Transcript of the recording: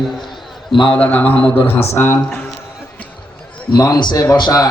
মাওলানা মাহমুদুল হাসান, মঞ্চে বসা।